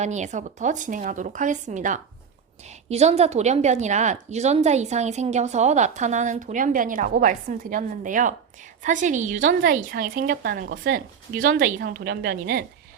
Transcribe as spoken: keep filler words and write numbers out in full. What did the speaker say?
변이에서부터 진행하도록 하겠습니다. 유전자 돌연변이란 유전자 이상이 생겨서 나타나는 돌연변이라고 말씀드렸는데요. 사실 이 유전자 이상이 생겼다는 것은, 유전자 이상 돌연변이는